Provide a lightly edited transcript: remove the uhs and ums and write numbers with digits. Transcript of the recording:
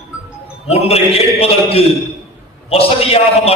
ஒன்றை கேட்பதற்கு வசதியாக.